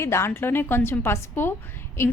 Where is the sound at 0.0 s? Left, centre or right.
Left.